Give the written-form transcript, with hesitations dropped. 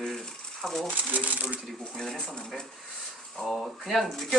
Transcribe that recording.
하고 늘 기도를 드리고 공연을 했었는데 그냥 느껴.